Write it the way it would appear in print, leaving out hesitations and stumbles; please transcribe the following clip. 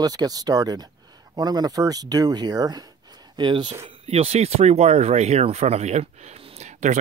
Let's get started. What I'm going to first do here is, you'll see three wires right here in front of you. There's a